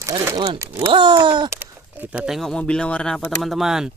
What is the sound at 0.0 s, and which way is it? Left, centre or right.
Speech, right.